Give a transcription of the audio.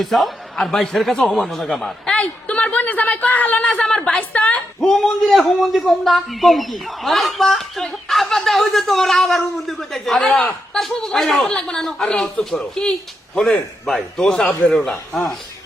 চাও আর বাইশের কাছে সমান না আমার। এই তোমার বোনের জামাই কয় হালো না যে আমার বাইশটা? হু মন্দিরে হু মন্দির কম না কম কি? আব্বা, আব্বা দেখো যে তোমার আবার হুমন্দির কোথায়। আরে না। তার ফুফু এই নাও। লাগবে না, নো। আরে না, চুপ করো। কি? শোনেন ভাই, দোষ আপনারও না। হ্যাঁ।